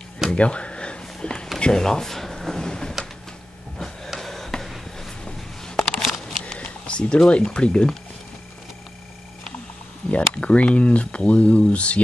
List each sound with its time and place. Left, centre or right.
0.3 s a sound: left
1.6 s speech: centre
3.7 s printer: centre
4.2 s a sound: centre
6.5 s speech: centre
10.1 s speech: left